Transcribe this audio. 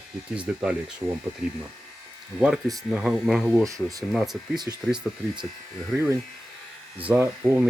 Якісь деталі, якщо вам потрібно. Вартість, наголошую, 17 330 гривень за повний.